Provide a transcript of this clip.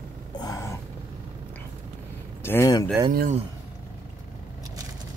Damn, Daniel.